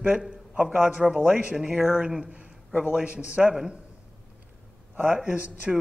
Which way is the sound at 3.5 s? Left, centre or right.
Centre.